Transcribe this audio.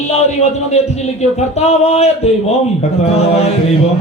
എല്ലാവരും ഈ വചനം ഏറ്റു ചൊല്ലിക്കോ. കർത്താവായ ദൈവം. കർത്താവായ ദൈവം.